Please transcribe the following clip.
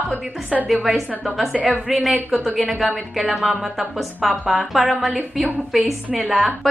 Ako dito sa device na to kasi every night ko to ginagamit kala mama tapos papa para malift yung face nila.